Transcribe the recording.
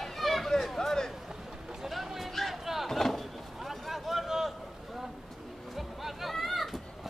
Hombre, dale.